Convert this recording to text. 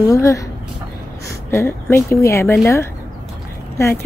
Luôn ha. Đó, mấy chú gà bên đó la.